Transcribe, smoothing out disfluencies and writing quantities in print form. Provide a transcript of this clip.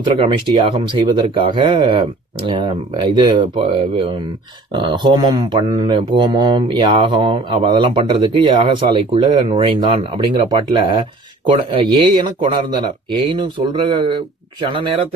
புத்திரகாமேஷ்டி யாகம் செய்வதற்காக இது ஹோமம் யாகம் அதெல்லாம் பண்றதுக்கு யாகசாலைக்குள்ள நுழைந்தான் அப்படிங்கிற பாட்டுல ஏ என கொணர்ந்தனர். ஏன்னு சொல்ற க்ஷண நேரத்துல.